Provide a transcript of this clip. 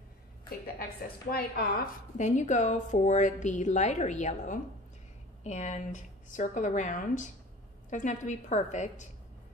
Take the excess white off. Then you go for the lighter yellow and circle around. Doesn't have to be perfect.